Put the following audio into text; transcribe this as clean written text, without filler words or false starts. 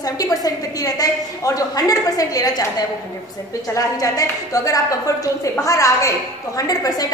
70% तक ही रहता है, और जो 100% लेना चाहता है वो 100% पे चला ही जाता है। तो अगर आप कंफर्ट जोन से बाहर आ गए तो 100%।